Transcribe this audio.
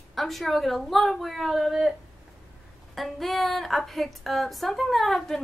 I'm sure I'll get a lot of wear out of it. And then I picked up something that I have been